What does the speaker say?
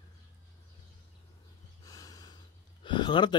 Ɣer-d.